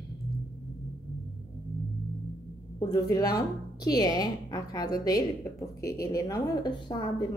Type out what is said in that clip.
O do vilão, que é a casa dele, porque ele não sabe.